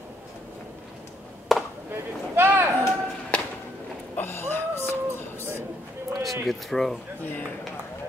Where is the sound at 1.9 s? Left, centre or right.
Right.